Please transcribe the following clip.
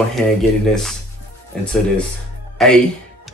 Go ahead and getting this into this A.